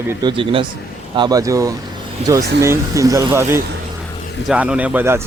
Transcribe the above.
બીટુ, જિજ્ઞેશ, આ બાજુ જોશની, કિંજલ ભાભી, જાનુ ને બધા છે.